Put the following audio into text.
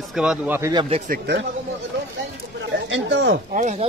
इसके बाद वहाँ पे भी आप देख सकते हैं। Ento.